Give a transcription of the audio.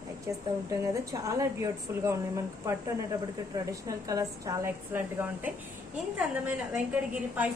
Like చేస్తూ ఉంటాం కదా, చాలా బ్యూటిఫుల్ గా ఉన్నాయి. మనకు పట్టు అనేటప్పటికి ట్రెడిషనల్ కలర్స్ చాలా ఎక్సలెంట్ గా ఉంటాయి. ఇంత అందమైన వెంకటగిరి పై.